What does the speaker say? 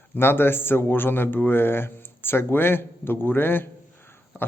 Na desce ułożone były cegły do góry, a